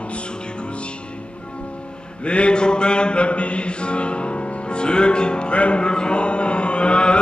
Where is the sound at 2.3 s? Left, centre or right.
Left.